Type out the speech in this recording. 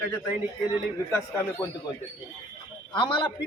ताईंनी केलेली विकास कामे कोणते कोणते आहेत? आम्हाला पीक.